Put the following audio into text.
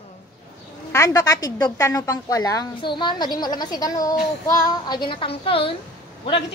Haan baka tiddog tano pang kwalang. Suman, madi mo lamasigan no kwa, adi natangken. Wala.